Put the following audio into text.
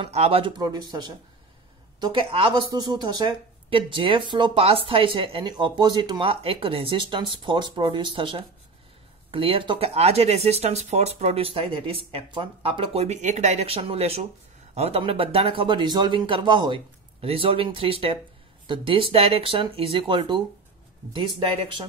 આ બાજુ પ્રોડ્યુસ થશે. તો કે આ વસ્તુ શું થશે કે જે ફ્લો પાસ થાય છે એની ઓપોઝિટમાં એક resistance force produce થશે, ક્લિયર? તો કે આ જે resistance force produce થાય, that is F1. આપણે કોઈ બી એક ડાયરેક્શનનું લેશું. હવે તમને બધાને ખબર, રિઝોલ્વિંગ કરવા હોય, રિઝોલ્વિંગ થ્રી સ્ટેપ, તો this direction is equal to this direction.